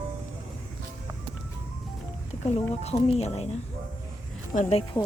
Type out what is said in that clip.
แต่ก็รู้ว่าเขามีอะไรนะ เหมือนใบโพ